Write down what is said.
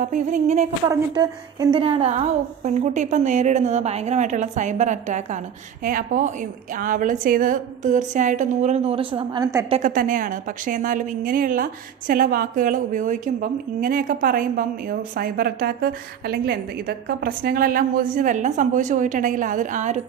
അപ്പോൾ ഇവരിങ്ങനെയൊക്കെ പറഞ്ഞിട്ട് എന്തിനാണ് ആ പെൺകുട്ടി ഇപ്പം നേരിടുന്നത്? ഭയങ്കരമായിട്ടുള്ള സൈബർ അറ്റാക്കാണ്. അപ്പോൾ അവൾ ചെയ്തത് തീർച്ചയായിട്ടും 100-ൽ 100% തെറ്റൊക്കെ തന്നെയാണ്. പക്ഷേ എന്നാലും ഇങ്ങനെയുള്ള ചില വാക്കുകൾ ഉപയോഗിക്കുമ്പം, ഇങ്ങനെയൊക്കെ പറയുമ്പം സൈബർ അറ്റാക്ക് അല്ലെങ്കിൽ എന്ത് ഇതൊക്കെ പ്രശ്നങ്ങളെല്ലാം മോചിച്ച് വല്ലതും സംഭവിച്ചു പോയിട്ടുണ്ടെങ്കിൽ അത് ആ ഒരു.